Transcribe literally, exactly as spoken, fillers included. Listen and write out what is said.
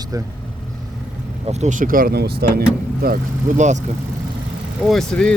Авто в шикарному стані. Так, будь ласка. Ось він.